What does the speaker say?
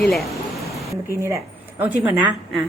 นี่แหละ เมื่อกี้นี่แหละ ลองชิมก่อนนะอ่ะ